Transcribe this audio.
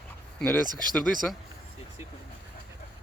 Nereye sıkıştırdıysa. Seksi.